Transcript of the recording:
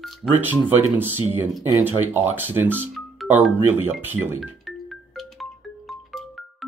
rich in vitamin C and antioxidants, are really appealing.